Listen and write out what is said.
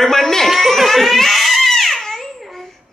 My neck.